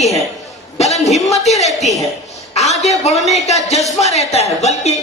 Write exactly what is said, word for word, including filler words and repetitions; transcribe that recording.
है, बुलंद हिम्मती रहती है, आगे बढ़ने का जज्बा रहता है, बल्कि।